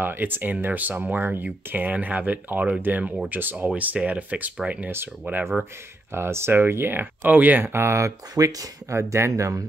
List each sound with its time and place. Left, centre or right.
0.0 s speech: right
5.4 s speech: centre
6.1 s speech: right
7.6 s speech: right
8.9 s speech: right
9.3 s speech: right